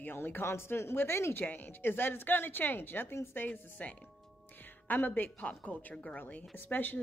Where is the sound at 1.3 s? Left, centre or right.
Left.